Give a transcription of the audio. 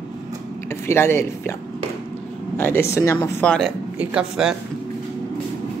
E Philadelphia. Adesso andiamo a fare il caffè.